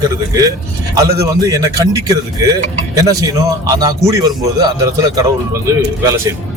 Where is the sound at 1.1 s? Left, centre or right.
Centre.